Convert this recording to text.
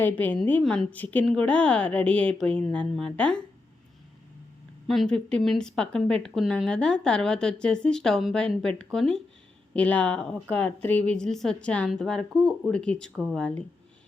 అయిపోయింది. మన చికెన్ కూడా రెడీ అయిపోయింది అనమాట. మనం 50 మినిట్స్ పక్కన పెట్టుకున్నాం కదా, తర్వాత వచ్చేసి స్టవ్ పైన పెట్టుకొని ఇలా ఒక 3 విజిల్స్ వచ్చేంత వరకు ఉడికించుకోవాలి.